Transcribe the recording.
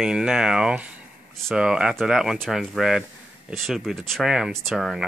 Now, so after that one turns red, it should be the tram's turn.